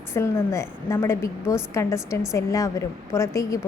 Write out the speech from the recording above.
നിന്ന് നമ്മുടെ big boss contestants എല്ലാവരും പുറത്തേക്ക്.